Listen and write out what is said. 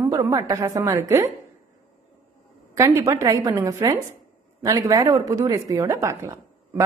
ரொம்ப ரொம்ப அட்டகாசமாக இருக்குது. கண்டிப்பாக ட்ரை பண்ணுங்கள் ஃப்ரெண்ட்ஸ். நாளைக்கு வேற ஒரு புது ரெசிபியோட பார்க்கலாம்.